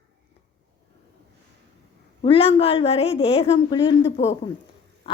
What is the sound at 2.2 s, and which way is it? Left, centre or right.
A woman's voice, left.